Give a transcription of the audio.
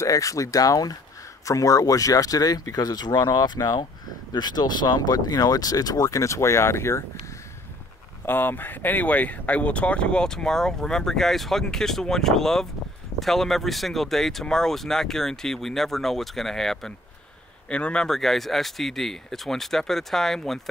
Actually down from where it was yesterday because it's run off now. There's still some, but you know, it's working its way out of here. Anyway, I will talk to you all tomorrow. Remember, guys, hug and kiss the ones you love. Tell them every single day. Tomorrow is not guaranteed. We never know what's going to happen. And remember, guys, STD. It's one step at a time, one